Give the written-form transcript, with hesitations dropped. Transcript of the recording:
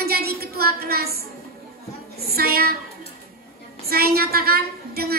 Menjadi ketua kelas. Saya nyatakan dengan.